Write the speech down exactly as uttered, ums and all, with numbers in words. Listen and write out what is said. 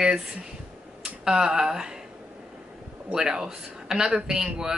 Uh, what else? Another thing was